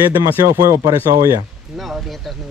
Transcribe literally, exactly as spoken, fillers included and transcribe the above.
Es demasiado fuego para esa olla. No, mientras no.